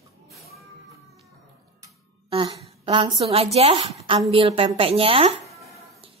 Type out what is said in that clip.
Nah, langsung aja ambil pempeknya.